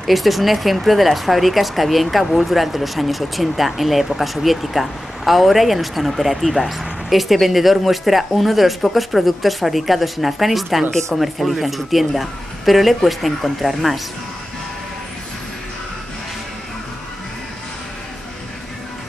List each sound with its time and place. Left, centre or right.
0.0 s speech: centre